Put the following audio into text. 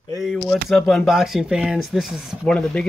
Hey, what's up, unboxing fans? This is one of the biggest